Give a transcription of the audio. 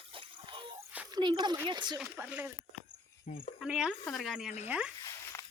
నేను కూడా మొయ్యొచ్చు, పర్లేదు. అన్నయ్య, తొందరగాని అన్నయ్య.